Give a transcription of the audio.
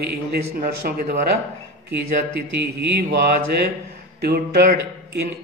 English नर्सों के द्वारा की जाती थी। He was tutored in